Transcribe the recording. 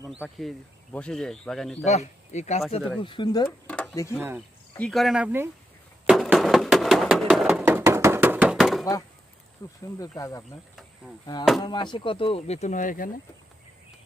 পাখি বসে যায় বাগানে, তাই বাহ, এই কাজটা তো ধরাই। খুব সুন্দর। দেখি হ্যাঁ। কি করেন আপনি? বাহ, খুব সুন্দর কাজ আপনার। হ্যাঁ। হ্যাঁ, আপনার মাসে কত বেতন হয় এখানে?